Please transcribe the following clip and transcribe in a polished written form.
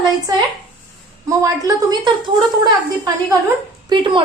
घालायचंय. मग वाटलं तुम्ही तर थोडं थोडं अगदी पाणी घालून पीठ.